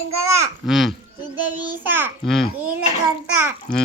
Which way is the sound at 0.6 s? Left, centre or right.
Centre.